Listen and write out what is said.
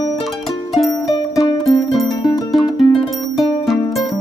(no speech)